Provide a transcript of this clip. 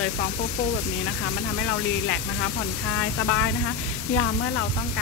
ฟองฟูๆแบบนี้นะคะ มันทำให้เรา relax นะคะ ผ่อนคลายสบายนะคะ ยามเมื่อเราต้องการ